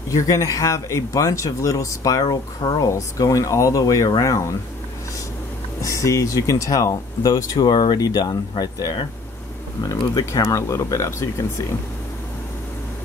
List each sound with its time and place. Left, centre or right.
0.1 s speech: left
5.8 s speech: left
7.7 s speech: left
8.2 s speech: left
10.4 s speech: left